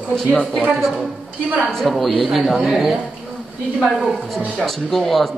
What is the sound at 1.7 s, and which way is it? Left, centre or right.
A man's voice, centre.